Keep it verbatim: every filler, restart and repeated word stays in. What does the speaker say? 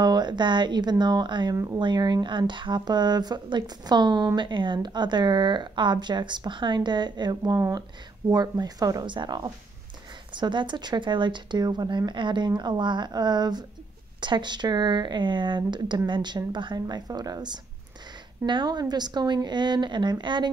That even though I am layering on top of like foam and other objects behind it, it won't warp my photos at all. So that's a trick I like to do when I'm adding a lot of texture and dimension behind my photos. Now I'm just going in and I'm adding